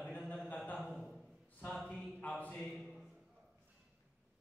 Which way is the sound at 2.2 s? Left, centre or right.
Left.